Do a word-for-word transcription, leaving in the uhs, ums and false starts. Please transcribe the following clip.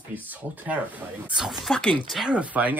Be so terrifying. So fucking terrifying.